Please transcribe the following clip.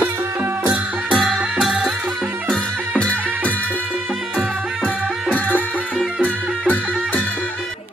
(no speech)